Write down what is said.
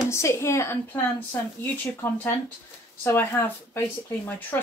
Sit here and plan some YouTube content. So I have basically my